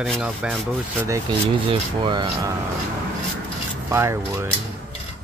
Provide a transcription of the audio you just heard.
Cutting up bamboo so they can use it for firewood.